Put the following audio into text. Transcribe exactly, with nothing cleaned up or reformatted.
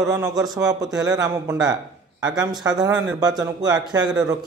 ନଗର ସଭାପତି ହେଲେ ରାମ ପଣ୍ଡା। ଆଗାମୀ ସାଧାରଣ ନିର୍ବାଚନକୁ ଆଖି ଆଗରେ ରଖି।